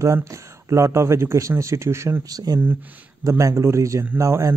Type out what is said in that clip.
Run lot of education institutions in the Mangalore region now. And